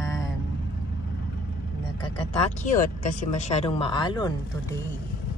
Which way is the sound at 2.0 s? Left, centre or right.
Centre.